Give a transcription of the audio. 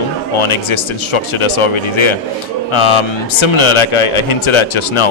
Or an existing structure that's already there. Similar, like I hinted at just now,